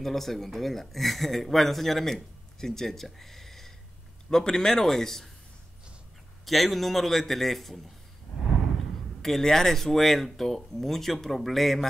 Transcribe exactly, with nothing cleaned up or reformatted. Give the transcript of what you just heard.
Lo segundo, ¿verdad? Bueno, señores, miren, sin checha. Lo primero es que hay un número de teléfono que le ha resuelto muchos problemas.